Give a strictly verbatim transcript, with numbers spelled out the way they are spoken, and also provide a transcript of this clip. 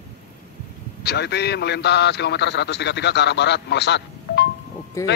C I T melintas kilometer seratus tiga puluh tiga ke arah barat, melesat. Oke.